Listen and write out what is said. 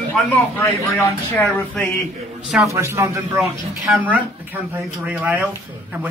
I'm Mark Bravery, I'm chair of the South West London branch of CAMRA, the Campaign for Real Ale, and we're